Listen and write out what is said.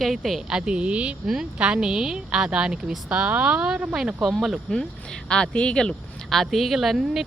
అయితే అది కానీ దానికి విస్తారమైన కొమ్మలు, ఆ తీగలన్నీ.